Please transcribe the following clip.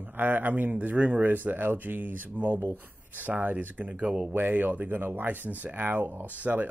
I mean, the rumor is that LG's mobile side is going to go away, or they're going to license it out or sell it.